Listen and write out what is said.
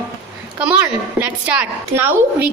Come on, let's start. Now we